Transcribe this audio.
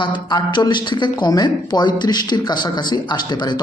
48 থেকে কমে 35টির কাছাকাছি আসতে পারে।